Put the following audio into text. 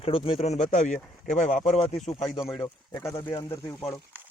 ખેડૂત મિત્રોને બતાવીએ કે ભાઈ, વાપરવાથી શું ફાયદો મળ્યો. એકાદા બે અંદરથી ઉપાડો.